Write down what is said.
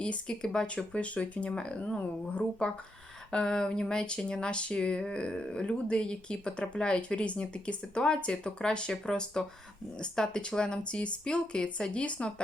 І скільки бачу, пишуть ну, в групах в Німеччині наші люди, які потрапляють в різні такі ситуації, то краще просто стати членом цієї спілки. І це дійсно.